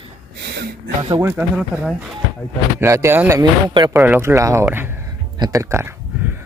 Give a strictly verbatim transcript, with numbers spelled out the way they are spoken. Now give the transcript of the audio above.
Pasa, güey, casa la terraza. Ahí está. La tía donde mismo, pero por el otro lado ahora. Ahí está el carro.